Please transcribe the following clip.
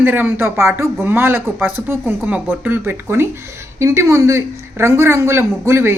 మందిరంతో పాటు గుమ్మాలకు పసుపు కుంకుమ బొట్టులు పెట్టుకొని ఇంటి ముందు రంగురంగుల ముగ్గులు.